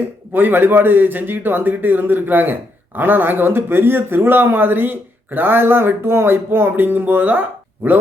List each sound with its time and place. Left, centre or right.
0.3 s a man's voice: right